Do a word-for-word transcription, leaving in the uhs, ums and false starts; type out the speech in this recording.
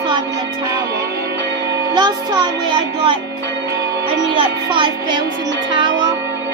Time in the tower. Last time we had like only like five bells in the tower.